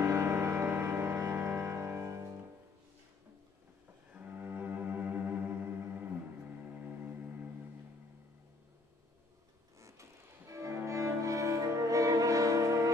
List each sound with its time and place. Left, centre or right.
0.0 s music: right
4.1 s cello: right
9.8 s music: right